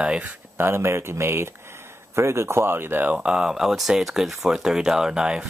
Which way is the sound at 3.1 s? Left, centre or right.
Centre.